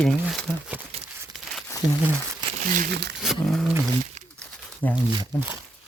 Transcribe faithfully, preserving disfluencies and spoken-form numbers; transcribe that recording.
นี่นะ นี่นะ อืมผม ยางเหยียบมัน